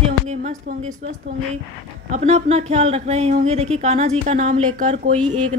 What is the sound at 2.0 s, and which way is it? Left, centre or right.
Speech, right.